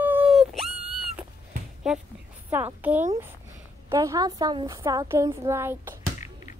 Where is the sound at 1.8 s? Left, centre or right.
Centre.